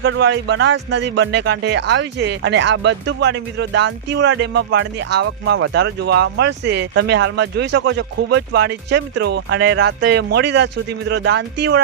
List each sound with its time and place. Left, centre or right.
0.0 s speech: right